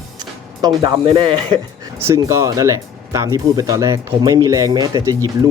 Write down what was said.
ต้องดำแน่ๆ ซึ่งก็นั่นแหละ ตามที่พูดไปตอนแรก ผมไม่มีแรงแม้แต่จะหยิบลูก